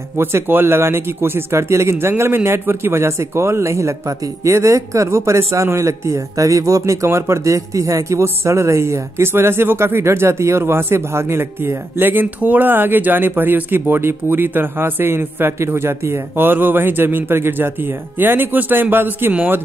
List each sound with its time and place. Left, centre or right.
0.2 s speech: right
7.1 s speech: right
10.6 s speech: right